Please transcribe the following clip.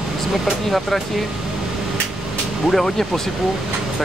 Jsme první na trati, bude hodně posypu,